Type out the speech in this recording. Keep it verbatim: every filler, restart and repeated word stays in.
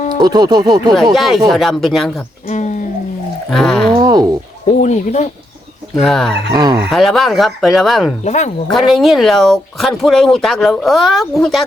โอ้โทษโทษโทษโทษโทษ ยายเขียวดำเป็นหยังครับ อืม อ่า โอ้ โอ้นี่พี่น้อง อ่า อ่า ให้ระวังครับ ไประวัง ระวังบ่ คันได้ยินเราคันผู้ใดหูจักเราเออกูหูจัก